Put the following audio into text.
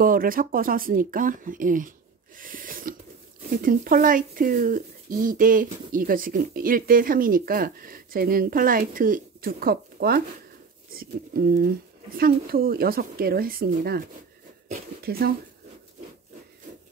이거를 섞어서 쓰니까, 예. 하여튼 펄라이트 2대 2가 지금 1대 3이니까 저희는 펄라이트 2컵과 지금 상토 6개로 했습니다. 이렇게 해서.